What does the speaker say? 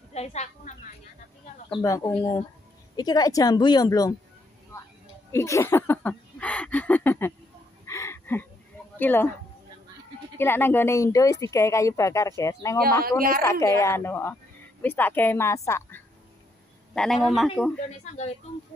Saku namanya, tapi kalau Kembang ungu. Iki kayak jambu ya, Blong. Iki. Iki lho. Iki lek nang nggone Indo wis digawe kayu bakar, guys. Nang omahku wis tak gawe anu. Wis tak gawe masak. Lek nang omahku. Indonesia gawe tungku.